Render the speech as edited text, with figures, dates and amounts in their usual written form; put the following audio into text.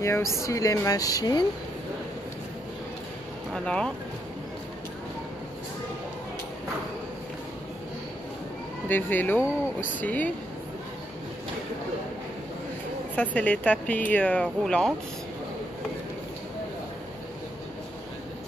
Il y a aussi les machines. Voilà. Des vélos aussi. Ça, c'est les tapis roulantes.